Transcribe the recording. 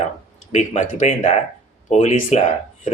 మీకు మతిపోయిందా? పోలీసులా? ఏదో.